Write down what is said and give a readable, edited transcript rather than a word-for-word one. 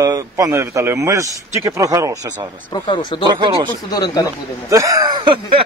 Пане Віталію, ми ж тільки про хороше зараз. Про хороше. Добре, тоді Про хороше. про Сидоренка не будемо.